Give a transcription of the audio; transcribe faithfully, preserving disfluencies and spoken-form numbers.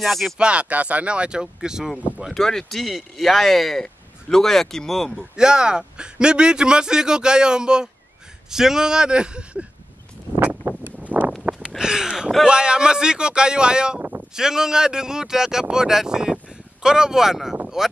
Nyaka ipaka sani awacho kisungu bwana. Tuoni ti yae lugha ya Kimombo. Ya, ni beat masiko kayombo. Chieng' ong'ade. Waya masiko kaywayo. Chieng' ong'ado ng'uta kapod atin. Koro bwana.